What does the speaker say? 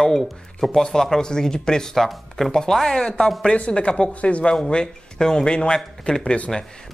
Que eu posso falar pra vocês aqui de preço, tá? Porque eu não posso falar, ah, tá o preço e daqui a pouco vocês vão ver e não é aquele preço, né?